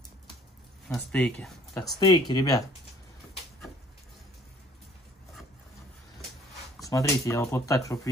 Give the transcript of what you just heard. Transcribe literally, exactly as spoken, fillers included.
На стейки. Так, стейки, ребят. Смотрите, я вот, вот так, чтобы